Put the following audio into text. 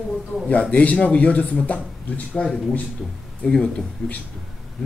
야, 내심하고 이어졌으면 딱 눈치 까야 돼. 50도. 여기 몇 도? 60도.